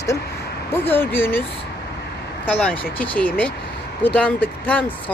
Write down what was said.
Bu gördüğünüz kalanşo çiçeğimi budandıktan sonra.